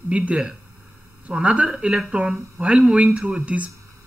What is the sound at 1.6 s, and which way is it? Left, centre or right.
Speech, centre.